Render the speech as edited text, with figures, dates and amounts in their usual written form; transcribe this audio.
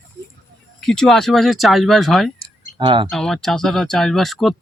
কিছু আশেপাশে চাষবাস হয়। হ্যাঁ। আমার চাচারা চাষবাস করতো।